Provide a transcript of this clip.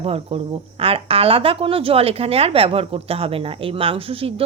ব্যবহার করব। আর আলাদা কোনো জল এখানে আর ব্যবহার করতে হবে না। এই মাংস সিদ্ধ।